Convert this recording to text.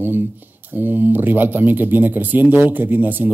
Un rival también que viene creciendo, que viene haciendo